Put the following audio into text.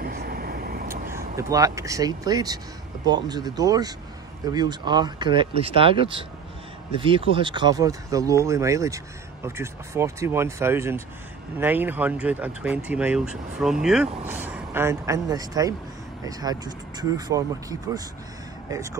The black side plates, the bottoms of the doors, the wheels are correctly staggered. The vehicle has covered the lowly mileage of just 41,920 miles from new, and in this time it's had just two former keepers. It's got